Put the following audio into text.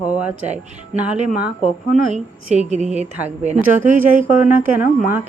হওয়া চাই, নাহলে মা কখনোই সেই গৃহে থাকবে না। যতই যাই করো না কেন মা।